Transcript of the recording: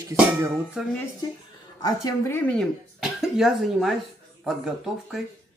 Соберутся вместе. А тем временем я занимаюсь подготовкой.